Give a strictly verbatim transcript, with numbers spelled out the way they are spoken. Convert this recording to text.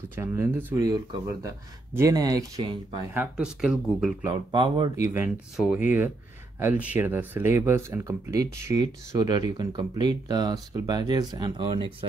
The channel. In this video, we'll cover the Gen A I Exchange by Hack to Skill Google Cloud powered event. So here I'll share the syllabus and complete sheet so that you can complete the skill badges and earn extra.